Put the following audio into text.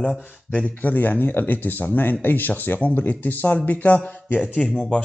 ذلك يعني الاتصال. ما إن أي شخص يقوم بالاتصال بك يأتيه مباشرة.